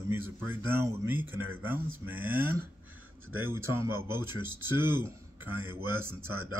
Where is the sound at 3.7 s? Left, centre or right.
Centre.